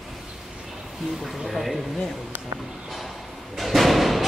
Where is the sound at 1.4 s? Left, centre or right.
Centre.